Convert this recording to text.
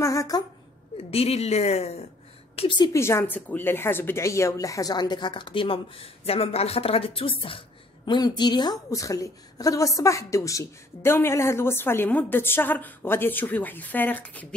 هكا ديري تلبسي بيجامتك ولا الحاجة بدعية ولا حاجة عندك هكا قديمة زعما على خاطر غادي توسخ، المهم ديريها وتخلي غدوه الصباح تدوشي. داومي على هذه الوصفة لمدة شهر وغادي تشوفي واحد الفارق كبير.